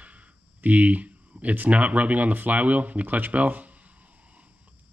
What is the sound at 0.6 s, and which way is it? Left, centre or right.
Speech, right.